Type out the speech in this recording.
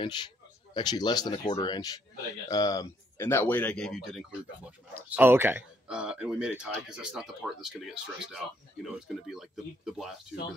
Inch, actually less than a quarter inch. And that weight I gave you did include the flush mount. So, Oh, okay. And we made it tight because that's not the part that's going to get stressed out. You know, it's going to be like the blast tube or